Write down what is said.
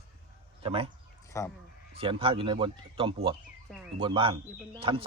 ใช่ไหม ครับ เสียนพระอยู่ในบนจอมปลวก จ้ะ อยู่บนบ้าน อยู่บนบ้าน ชั้น